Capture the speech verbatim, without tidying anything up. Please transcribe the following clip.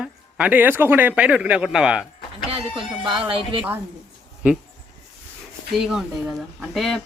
అంటే వేసుకోకుండా ఏం పైన పెట్టుకునే అనుకుంటున్నావా? అంటే అది కొంచెం బాగా లైట్ వెయిట్ బాగుంది, ఫ్రీగా ఉంటాయి కదా అంటే.